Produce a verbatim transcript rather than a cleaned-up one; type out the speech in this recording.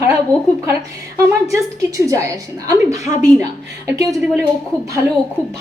খারাপ, ও খুব খারাপ, আমার জাস্ট কিছু যায় আসে না, আমি ভাবি না। আর কেউ যদি বলে ও খুব ভালো, ও খুব।